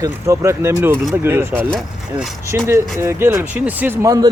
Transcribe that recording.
Toprak nemli olduğunda görüyoruz haline. Evet. Şimdi gelelim. Şimdi siz mandalina